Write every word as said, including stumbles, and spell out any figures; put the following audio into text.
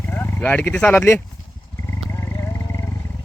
गाडी किती सालातली?